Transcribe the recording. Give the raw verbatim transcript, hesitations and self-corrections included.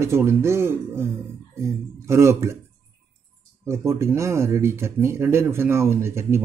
உளுந்து, கருவேப்பிலை அதை போட்டிங்கன்னா ரெடி சட்னி. ரெண்டே நிமிஷம் தான் ஆகும் இந்த சட்னி.